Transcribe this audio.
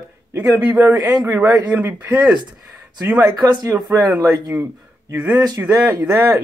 You're gonna be very angry, right? You're gonna be pissed. So you might cuss your friend like you this, you that, you that.